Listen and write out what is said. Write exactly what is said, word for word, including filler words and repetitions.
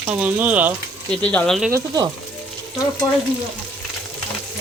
বন্ধুরা, পেটে জ্বালা লেগেছে তো। তোর পরে দিবি।